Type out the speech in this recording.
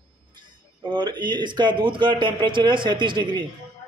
और ये इसका दूध का टेम्परेचर है 37 डिग्री।